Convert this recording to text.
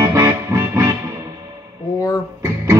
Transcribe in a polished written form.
Or.